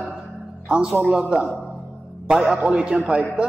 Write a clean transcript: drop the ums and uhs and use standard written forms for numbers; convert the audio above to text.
Ansorlardan bay'at olayotgan paytda.